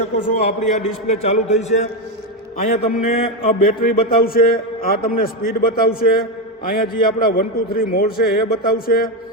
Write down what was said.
શકો છો, આપણી આ ડિસ્પ્લે ચાલુ થઈ છે. અહીંયા તમને આ બેટરી બતાવશે, આ તમને સ્પીડ બતાવશે, અહીંયા જે આપણા 1 2 3 મોડ છે એ બતાવશે.